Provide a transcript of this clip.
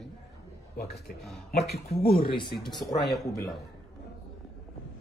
Waa gartay. Markii kuugu horreysay dugsi qur-aan yaa kuu bilaabay?